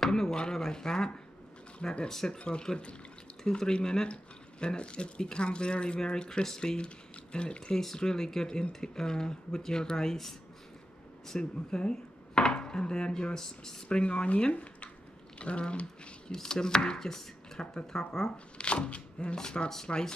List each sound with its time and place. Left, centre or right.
0.0 s speech: centre
2.0 s speech: centre
2.3 s speech: left
7.3 s speech: left
7.8 s speech: centre
11.3 s dishes: left
13.9 s speech: left
16.3 s speech: centre
18.6 s speech: left